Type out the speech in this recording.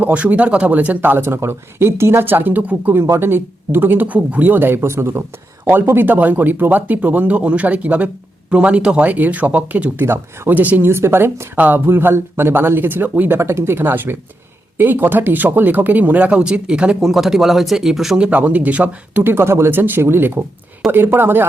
অসুবিধার কথা বলেছেন তা আলোচনা করো। এই 3 আর 4 কিন্তু খুব খুব ইম্পর্টেন্ট, এই দুটো কিন্তু খুব ঘুরিয়েও দেয় এই প্রশ্ন দুটো। অল্পবিদ্যা ভয়ঙ্করী প্রবাদটি প্রবন্ধ অনুসারে কিভাবে প্রমাণিত হয় এর সপক্ষে যুক্তি দাও। ওই যে সেই নিউজ পেপারে ভুলভাল মানে বানান লিখেছিল, ওই ব্যাপারটা কিন্তু এখানে আসবে। এই কথাটি সকল লেখকেরই মনে রাখা উচিত। এখানে কোন কথাটি বলা হয়েছে, এই প্রসঙ্গে প্রাবন্ধিক যেসব ত্রুটির কথা বলেছেন সেগুলি লেখো। তো এরপর আমাদের